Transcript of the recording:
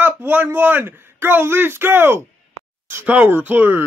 Up 1-1. Go Leafs, go! Power play.